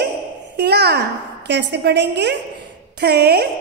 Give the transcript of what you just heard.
ला। कैसे पढ़ेंगे? थे।